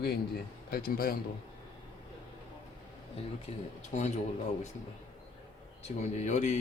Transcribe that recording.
이게 이제 발진 파형도 이렇게 정상적으로 나오고 있습니다. 지금 이제 열이.